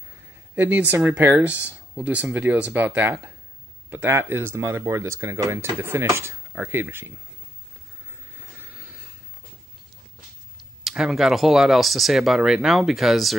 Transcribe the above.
It needs some repairs. We'll do some videos about that. But that is the motherboard that's going to go into the finished arcade machine. I haven't got a whole lot else to say about it right now because